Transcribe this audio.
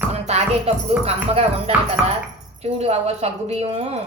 మనం తాగేటప్పుడు కమ్మగా ఉండాలి కదా. చూడు, అవ్వ సగ్గుబియ్యం.